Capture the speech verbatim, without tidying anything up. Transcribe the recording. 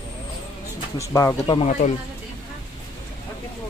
Mas bago pa mga tol.